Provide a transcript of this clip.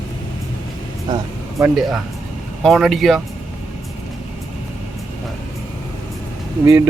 വണ്ടി ഹോൺ അടിക്കുക. വീണ്ടും.